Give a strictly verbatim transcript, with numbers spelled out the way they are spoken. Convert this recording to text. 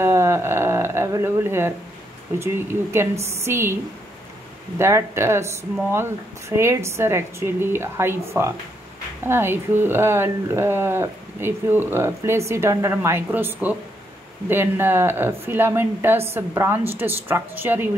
Uh, available here, which you, you can see that uh, small threads are actually hypha. Uh, if you uh, uh, if you uh, place it under a microscope, then uh, filamentous branched structure you